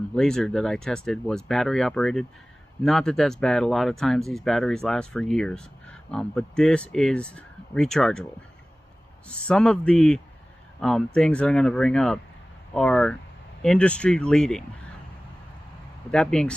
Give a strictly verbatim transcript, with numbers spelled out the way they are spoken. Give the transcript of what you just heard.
Laser that I tested was battery operated. Not that that's bad. A lot of times these batteries last for years, um, but this is rechargeable. Some of the um, things that I'm gonna bring up are industry leading. With that being